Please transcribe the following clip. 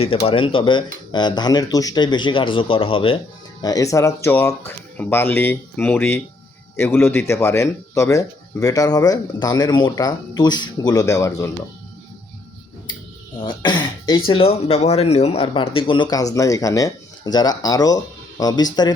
দিতে পারেন, তবে ধানের তুষটাই বেশি কার্যকর হবে। এছাড়া চক, বালি, মুড়ি এগুলো দিতে পারেন, তবে বেটার হবে ধানের মোটা তুষগুলো দেওয়ার জন্য। এই ছিল ব্যবহারের নিয়ম, আর বাড়তি কোনো কাজ নাই এখানে। যারা আরও বিস্তারিত।